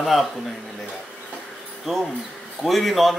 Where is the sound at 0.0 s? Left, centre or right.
Centre.